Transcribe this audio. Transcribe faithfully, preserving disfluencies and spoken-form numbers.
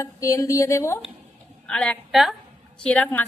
তেল দিয়ে দেব আর একটা চেরা কাঁচা।